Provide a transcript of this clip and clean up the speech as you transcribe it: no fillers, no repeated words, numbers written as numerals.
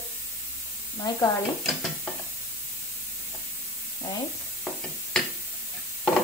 My garlic, right?